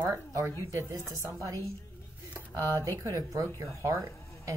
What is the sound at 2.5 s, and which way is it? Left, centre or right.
Speech, right.